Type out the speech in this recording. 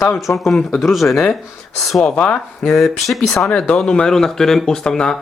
Członkom drużyny słowa przypisane do numeru, na którym ustał na